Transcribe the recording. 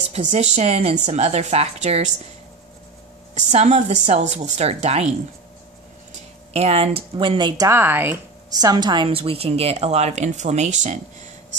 Position and some other factors, some of the cells will start dying. And when they die, sometimes we can get a lot of inflammation.